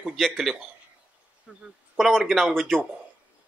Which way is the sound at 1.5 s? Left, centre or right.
Right.